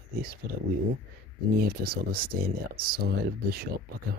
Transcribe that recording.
This, but it will. Then you have to sort of stand outside of the shop like a